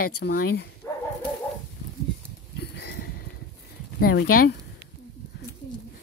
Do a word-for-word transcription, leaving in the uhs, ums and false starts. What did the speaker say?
To mine. There we go.